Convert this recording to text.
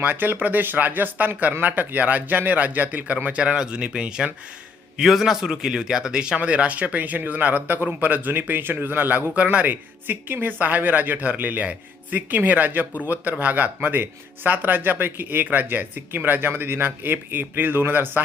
हिमाचल प्रदेश, राजस्थान, कर्नाटक या राज्याने राज्यातील कर्मचाऱ्यांना जुनी पेन्शन योजना सुरू केली होती. आता देशामध्ये राष्ट्रीय पेन्शन योजना रद्द करून परत जुनी पेन्शन योजना लागू करणारे सिक्कीम हे सहावे राज्य ठरलेले आहे. सिक्कीम हे राज्य पूर्वोत्तर भागात मध्ये सात राज्यापैकी एक राज्य आहे. सिक्कीम राज्यामध्ये दिनांक 1 एप्रिल 2006.